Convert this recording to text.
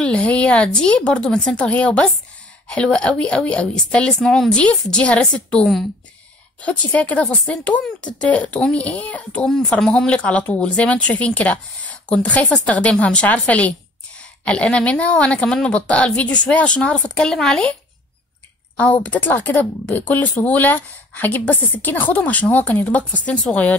اللي هي دي برضو من سنتر هي وبس، حلوة قوي قوي قوي، استانلس نوعه نضيف. دي هراسه توم، تحطي فيها كده فصين توم، تقومي إيه، تقوم فرمهم لك على طول زي ما أنتم شايفين كده. كنت خايفة استخدمها مش عارفه ليه، قلقانة منها، وأنا كمان مبطئه الفيديو شوية عشان اعرف اتكلم عليه. اهو بتطلع كده بكل سهولة. هجيب بس سكينة اخدهم عشان هو كان يدوبك فصين صغيرين.